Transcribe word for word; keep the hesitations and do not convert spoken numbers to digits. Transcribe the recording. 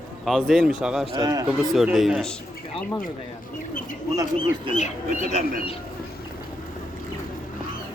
Kaz değilmiş arkadaşlar. He, Kıbrıs ördeğiymiş. Alman ördeği yani. Buna Kıbrıs derler. Öteden beri.